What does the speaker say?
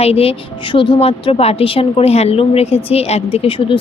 সাইডে শুধুমাত্র পার্টিশন করে হ্যান্ডলুম রেখেছি, একদিকে শুধু।